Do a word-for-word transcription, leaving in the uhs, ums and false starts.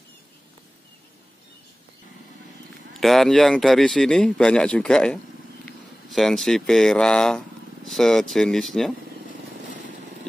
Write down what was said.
Dan yang dari sini banyak juga ya, Sansevieria sejenisnya.